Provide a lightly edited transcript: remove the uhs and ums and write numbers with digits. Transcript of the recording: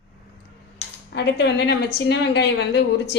அடுத்து வந்து நம்ம சின்ன வெங்காயம் வந்து உரித்து